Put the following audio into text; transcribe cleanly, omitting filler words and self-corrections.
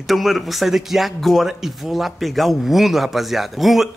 Então, mano, vou sair daqui agora e vou lá pegar o Uno, rapaziada.